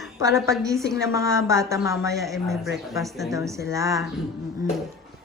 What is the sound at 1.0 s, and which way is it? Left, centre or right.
Speech, centre.